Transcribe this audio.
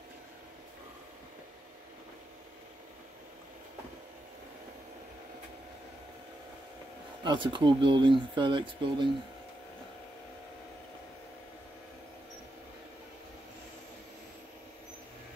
That's a cool building, FedEx building.